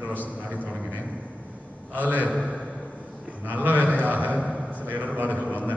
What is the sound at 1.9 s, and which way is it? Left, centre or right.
Speech, right.